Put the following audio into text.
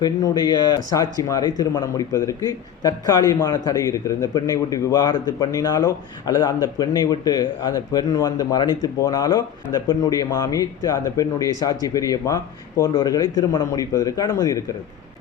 பெண்ணுடைய சாட்சிமாரை திருமணம் முடிப்பதற்கு தற்காலிகமான தடை இருக்கிறது. இந்த பெண்ணை விட்டு விவாகரத்து பண்ணினாலோ அல்லது அந்த பெண்ணை விட்டு அந்த பெண் வந்து மரணித்து போனாலோ அந்த பெண்ணுடைய மாமி, அந்த பெண்ணுடைய சாட்சி பெரியம்மா போன்றவர்களை திருமணம் முடிப்பதற்கு அனுமதி இருக்கிறது.